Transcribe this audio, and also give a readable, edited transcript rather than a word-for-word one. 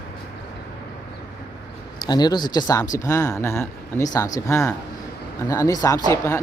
อันนี้รู้สึกจะ 35 นะฮะ อันนี้ 35 อันนี้ 30 นะฮะ